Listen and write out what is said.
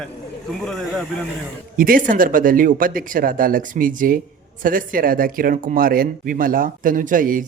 ತುಂಬ ಹೃದಯದ ಅಭಿನಂದನೆಗಳು. ಇದೇ ಸಂದರ್ಭದಲ್ಲಿ ಉಪಾಧ್ಯಕ್ಷರಾದ ಲಕ್ಷ್ಮೀ ಜೆ, ಸದಸ್ಯರಾದ Kiran Kumar N, Vimala, Tanuja A.